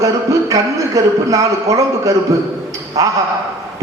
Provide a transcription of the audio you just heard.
கருப்பு, கண்ணு கருப்பு, நாலு குழம்பு கருப்பு. ஆஹா.